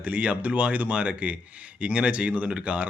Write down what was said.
ഈ അബ്ദുൽ വാഹിദുമാരൊക്കെ ഇങ്ങനെ ചെയ്യുന്നതിനൊരു കാരണം.